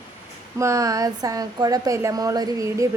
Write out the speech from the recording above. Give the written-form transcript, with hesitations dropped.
കുഴപ്പമില്ല, മോളൊരു വീഡിയോ.